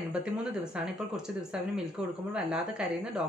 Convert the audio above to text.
83 ദിവസമാണ്. ഇപ്പോൾ കുറച്ച് ദിവസം അവന് മിൽക്ക് കൊടുക്കുമ്പോൾ വല്ലാതെ കരയുന്നു.